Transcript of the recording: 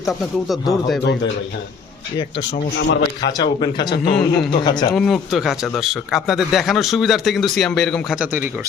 আপনার কবুতর দৌড় দেয় ভাই। দৌড় দেয় ভাই, হ্যাঁ। এই একটা সমস্যা। আমার ভাই খাঁচা ওপেন খাঁচা তো, উন্মুক্ত খাঁচা। উন্মুক্ত খাঁচা। দর্শক, আপনাদের দেখানোর সুবিধার্থে কিন্তু সিয়াম ভাই এরকম খাঁচা তৈরি করছে।